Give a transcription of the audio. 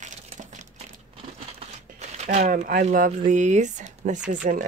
I love these. This is an